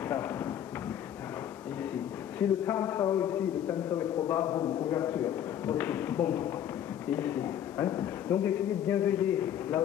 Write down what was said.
Ici. Si le tam sao ici, le tam sao est trop bas, boum, ouverture. Aussi, boum, et ici. Hein. Donc essayez de bien veiller là.